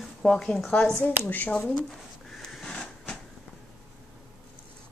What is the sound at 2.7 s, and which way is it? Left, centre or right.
Printer, centre.